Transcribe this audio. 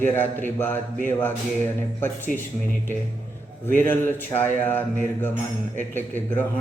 રાત્રિ બાદ 2 વાગ્યે અને 25 મિનિટે વિરલ છાયા નિર્ગમન એટલે કે ગ્રહણ.